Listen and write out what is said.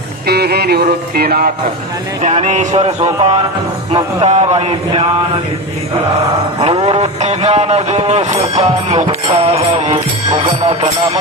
तेही निवृत्तीनाथ ज्ञानेश्वर सोपान मुक्ताबाई ज्ञान. निवृत्ती ज्ञानदेव सोपान मुक्ताबाई उगनाथ नाम.